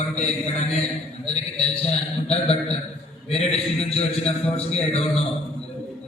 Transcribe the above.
అంటే ఎక్కడనే అందరికీ తెలుసా అనుకుంటా, బట్ వేరే డిస్ట్రిక్ట్ నుంచి వచ్చిన ఫోర్స్కి I don't know.